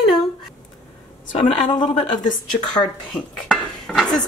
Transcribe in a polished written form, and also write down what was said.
I know. So I'm going to add a little bit of this Jacquard pink. This is